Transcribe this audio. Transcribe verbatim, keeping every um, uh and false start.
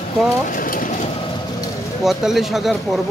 পঁয়তাল্লিশ হাজার পড়ব।